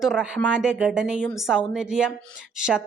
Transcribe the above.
റഹ്മാന്റെ ഘടനയും സൗന്ദര്യ.